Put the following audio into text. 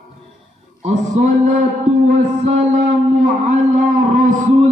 Assalatu wassalamu ala.